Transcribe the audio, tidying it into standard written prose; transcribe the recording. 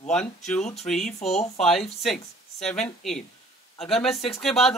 1 2 3 4 5 6 7 8। अगर मैं 6 के बाद